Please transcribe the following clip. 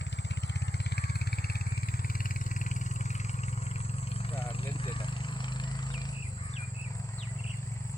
കാറിലടിച്ചേട്ടാ.